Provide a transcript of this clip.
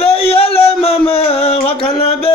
Yele mama, wakana be.